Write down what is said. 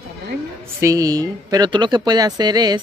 Sí, pero tú lo que puedes hacer es